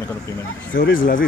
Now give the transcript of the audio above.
ικανοποιημένοι. Θεωρείς δηλαδή